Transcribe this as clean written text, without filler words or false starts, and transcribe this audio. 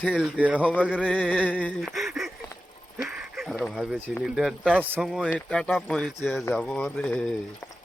ঠেলতে হবে রে। আর ভাবেছিলি 1:30টার সময় টাটা পৌঁছে যাব রে।